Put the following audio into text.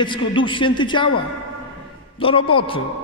Dziecko, Duch Święty działa. Do roboty.